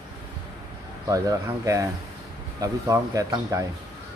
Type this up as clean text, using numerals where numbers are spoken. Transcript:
ต่อยแต่ละครั้งแก เราที่ซ้อมแกตั้งใจ